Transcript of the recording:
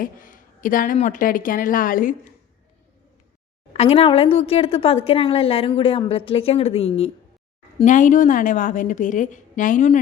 ഇതാണ് മുട്ട അടിക്കാനുള്ള ആള്. അങ്ങനെ അവളെയും തൂക്കിയെടുത്ത് പതുക്കെ ഞങ്ങളെല്ലാവരും കൂടി അമ്പലത്തിലേക്ക് അങ്ങോട്ട് നീങ്ങി. നൈനു എന്നാണ് വാവേന്റെ പേര്. നൈനു.